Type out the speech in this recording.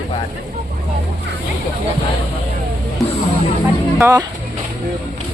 ต่อ